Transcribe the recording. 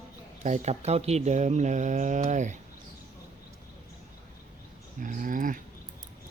ใส่กลับเข้าที่เดิมเลย นะ